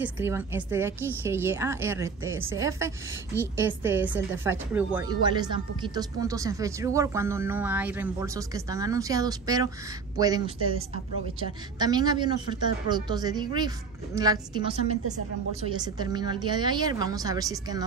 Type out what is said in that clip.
Escriban este de aquí, GYARTSF, y este es el de Fetch Reward. Igual les dan poquitos puntos en Fetch Reward cuando no hay reembolsos que están anunciados, pero pueden ustedes aprovechar. También había una oferta de productos de Degree. Lastimosamente ese reembolso ya se terminó el día de ayer. Vamos a ver si es que no.